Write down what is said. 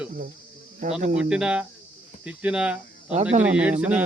నన్ను కొట్టినా, తిట్టినా, తన దగ్గర ఏడ్చినా.